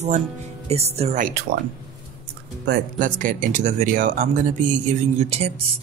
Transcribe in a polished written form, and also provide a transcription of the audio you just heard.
One is the right one. But let's get into the video. I'm gonna be giving you tips.